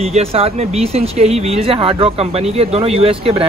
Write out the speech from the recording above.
ठीक है, साथ में 20 इंच के ही व्हील्स हैं hard rock company के, दोनों यूएस के ब्रांड।